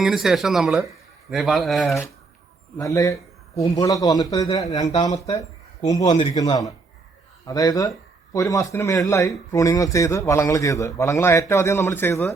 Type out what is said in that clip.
ഇതിന് ശേഷം നമ്മൾ നല്ല കൂമ്പുകളൊക്കെ വന്നു. ഇപ്പോൾ ഇത് രണ്ടാമത്തെ കൂമ്പ് വന്നിരിക്കുന്നതാണ്. അതായത് ഇപ്പോൾ ഒരു മാസത്തിന് മേളിലായി പ്രൂണിങ് ചെയ്ത് വളങ്ങൾ ചെയ്ത്. വളങ്ങൾ ഏറ്റവും ആദ്യം നമ്മൾ ചെയ്തത്.